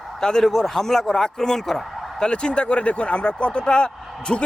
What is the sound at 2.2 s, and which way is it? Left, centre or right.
Speech, left.